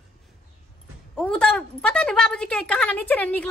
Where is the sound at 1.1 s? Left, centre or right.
Centre.